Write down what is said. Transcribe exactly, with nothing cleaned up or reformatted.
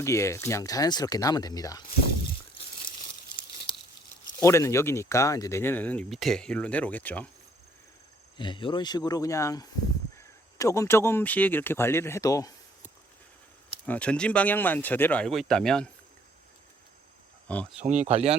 여기에 그냥 자연스럽게 나면 됩니다. 올해는 여기니까 이제 내년에는 밑에 일로 내려오겠죠. 예, 이런 식으로 그냥 조금 조금씩 이렇게 관리를 해도 어, 전진 방향만 저대로 알고 있다면 어, 송이 관리하는.